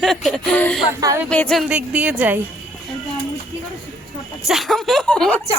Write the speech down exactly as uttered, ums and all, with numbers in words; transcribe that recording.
আমি পেছন দিক দিয়ে যাই। চামচ।